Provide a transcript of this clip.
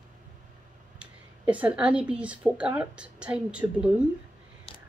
It's an Annie B's Folk Art, Time to Bloom.